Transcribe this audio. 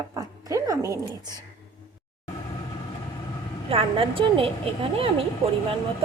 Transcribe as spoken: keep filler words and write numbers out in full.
পাত্রে নামিয়ে নিয়েছি। রান্নার জন্যে এখানে আমি পরিমাণ মতো।